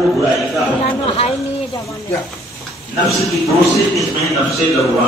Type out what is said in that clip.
बुराई का हुक्म। नफ्स की दूसरी किस्म है नफ्स लव्वामा।